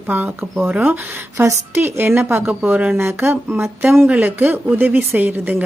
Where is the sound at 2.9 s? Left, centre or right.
Right.